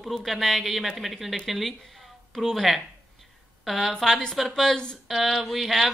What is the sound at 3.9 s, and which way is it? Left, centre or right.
Speech, centre.